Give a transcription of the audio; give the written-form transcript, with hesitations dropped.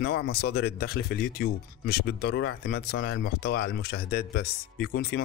نوع مصادر الدخل في اليوتيوب مش بالضرورة اعتماد صانع المحتوى على المشاهدات بس، بيكون في.